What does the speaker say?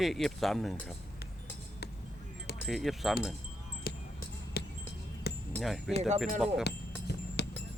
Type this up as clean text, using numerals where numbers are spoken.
KF31ครับ KF31 ง่ายเป็นแต่เป็นบล็อกครับ